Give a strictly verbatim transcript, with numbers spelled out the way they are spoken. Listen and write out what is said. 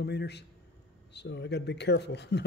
Millimeters. So I got to be careful.